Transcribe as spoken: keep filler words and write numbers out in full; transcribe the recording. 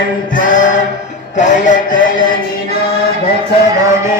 कलकल निनाद.